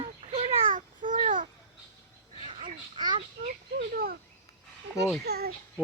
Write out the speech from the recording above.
খুড়ো খুড়ো আপু খুড়ো। কই?